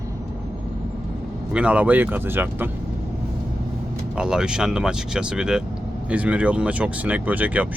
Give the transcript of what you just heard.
Bugün arabayı yıkatacaktım. Vallahi üşendim açıkçası. Bir de İzmir yolunda çok sinek böcek yapışıyor.